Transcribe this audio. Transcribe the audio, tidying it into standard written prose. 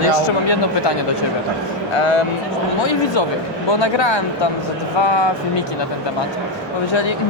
Jeszcze mam jedno pytanie do Ciebie. Moi widzowie, bo nagrałem tam ze dwa filmiki na ten temat, powiedzieli,